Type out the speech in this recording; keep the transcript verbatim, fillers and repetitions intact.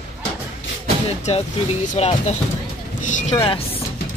I dug through these without the stress.